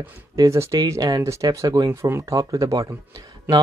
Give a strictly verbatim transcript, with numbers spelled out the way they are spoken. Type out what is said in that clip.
There's a stage and the steps are going from top to the bottom. Now.